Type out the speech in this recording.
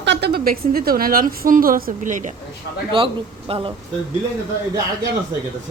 কাতে ভ্যাকসিন দিতে হবে, নাহলে অনেক সুন্দর আছে বিলাইটা, ডগ ভালো। বিলাই না তো এটা আগে আনাস।